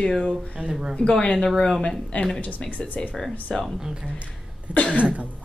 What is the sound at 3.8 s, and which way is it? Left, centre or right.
Speech, centre.